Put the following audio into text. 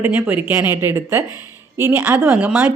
ഞാൻ പൊരിക്കാനായിട്ട് എടുത്ത് ഇനി അതും അങ്ങ് മാറ്റി.